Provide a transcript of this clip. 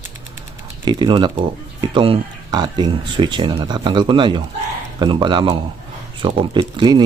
Titino na po itong ating switch. Ayan, natatanggal ko na yun. Ganun pa lamang oh. So complete cleaning.